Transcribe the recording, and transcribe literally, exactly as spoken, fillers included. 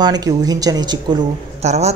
కుటుంబానికి ఊహించని చిక్కులు తర్వాత.